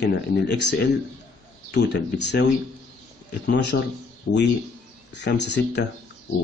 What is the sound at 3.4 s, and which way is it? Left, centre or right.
Speech, left.